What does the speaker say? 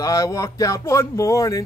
I walked out one morning.